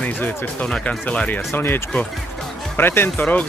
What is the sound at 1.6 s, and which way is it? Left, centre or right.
Speech, left.